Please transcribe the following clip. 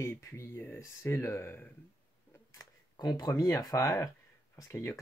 Et puis, c'est le compromis à faire, parce qu'il y a